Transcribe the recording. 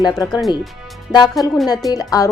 प्रकरणी दाखल गुन्ह्यातील.